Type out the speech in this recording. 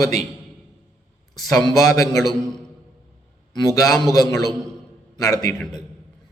സംവാദങ്ങളും മുഖാമുഖങ്ങളും നടത്തിയിട്ടുണ്ട്.